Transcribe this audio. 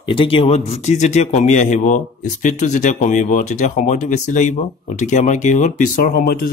এতিয়া কি হ'ব? দ্ৰুতি যেতিয়া কমি আহিব, স্পীডটো যেতিয়া কমিব, তেতিয়া সময়টো বেছি লাগিব। গতিকে আমাৰ কি হৈ গ'ল? পিছৰ সময়টো।